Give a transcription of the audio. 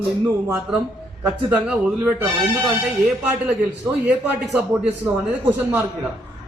నిన్ను మాత్రం ఖచ్చితంగా వదిలిపెట్టరు. ఎందుకంటే ఏ పార్టీలో గెలిచినావు, ఏ పార్టీకి సపోర్ట్ చేస్తున్నావు అనేది క్వశ్చన్ మార్క్ ఇక్కడ.